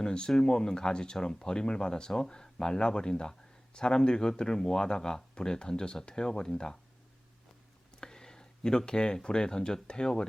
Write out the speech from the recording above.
그는 쓸모없는 가지처럼 버림을 받아서 말라버린다. 사람들이 그것들을 모아다가 불에 던져서 태워버린다. 이렇게 불에 던져 태워버린.